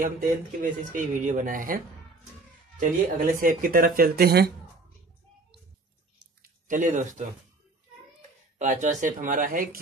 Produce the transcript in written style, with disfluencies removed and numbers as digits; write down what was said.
हम 10th के basis पे ही वीडियो बनाए हैं। चलिए अगले शेप की तरफ चलते हैं। चलिए दोस्तों, पांचवा शेप हमारा है।